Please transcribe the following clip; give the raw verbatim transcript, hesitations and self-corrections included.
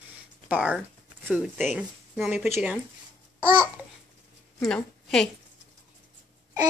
bar food thing. You want me to put you down? Uh. No. Hey.